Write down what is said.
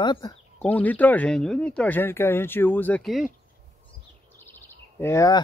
Planta com o nitrogênio. O nitrogênio que a gente usa aqui é a